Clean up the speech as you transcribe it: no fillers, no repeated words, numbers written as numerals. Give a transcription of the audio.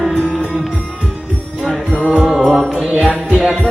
ธูปเทียนเทียน